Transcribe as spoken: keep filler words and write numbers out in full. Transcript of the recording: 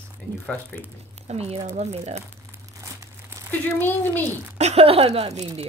And you frustrate me. Tell me you don't love me, though. 'Cause you're mean to me. I'm not mean to you.